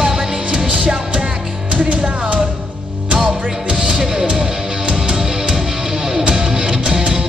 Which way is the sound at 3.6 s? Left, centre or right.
Right.